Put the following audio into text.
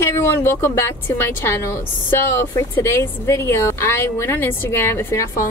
Hey everyone, welcome back to my channel. So for today's video, I went on Instagram. If you're not following